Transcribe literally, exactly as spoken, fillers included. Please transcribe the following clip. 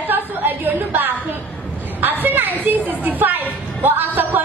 Ɛtɔ so aduonu baako, afe nineteen sixty-five wɔ Asɔkɔ.